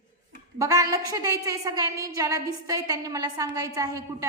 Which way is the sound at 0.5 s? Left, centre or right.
Centre.